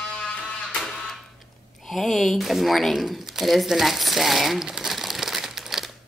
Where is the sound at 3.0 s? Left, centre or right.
Centre.